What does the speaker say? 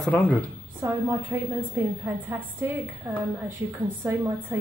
100. So my treatment's been fantastic. As you can see, my teeth